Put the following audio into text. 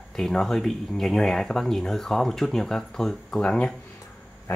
Thì nó hơi bị nhòe nhòe, các bác nhìn hơi khó một chút nhưng các thôi cố gắng nhé. Đấy.